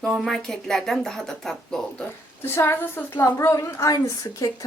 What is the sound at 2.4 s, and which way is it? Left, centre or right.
A woman's voice, left.